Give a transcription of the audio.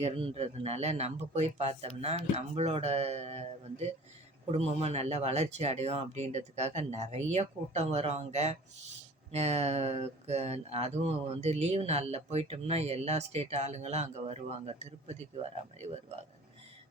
நம்ம போய் பார்த்தோம்னா நம்மளோட வந்து குடும்பமாக நல்லா வளர்ச்சி அடையும் அப்படின்றதுக்காக நிறைய கூட்டம் வரும் அங்கே. அதுவும் வந்து லீவ் நாளில் போயிட்டோம்னா எல்லா ஸ்டேட் ஆளுங்களும் அங்கே வருவாங்க. திருப்பதிக்கு வரா மாதிரி வருவாங்க.